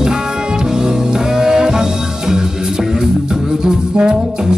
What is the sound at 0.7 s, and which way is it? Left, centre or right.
Music, centre.